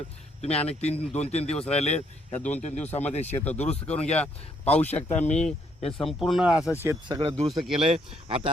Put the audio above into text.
तुम्ही अनेक 2-3 दिवस राहिले, ह्या 2-3 दिवसामध्ये शेतं दुरुस्त करून घ्या. पाहू शकता, मी हे संपूर्ण असं शेत सगळं दुरुस्त केलं आहे आता.